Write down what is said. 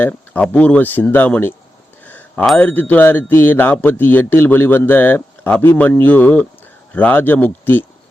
அபூர்வ சிந்தாமணி. 1948 வெளிவந்த அபிமன்யு ராஜமுக்தி.